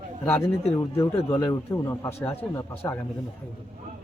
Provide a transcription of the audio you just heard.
রাজনীতির ঊর্ধ্বে উঠে, দলের ঊর্ধ্বে ওনার পাশে আছে, ওনার পাশে আগামী দিনে থাকবে।